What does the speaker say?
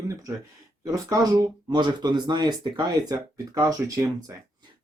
Вони почали. Розкажу, може, хто не знає, стикається, підкажу, чим це.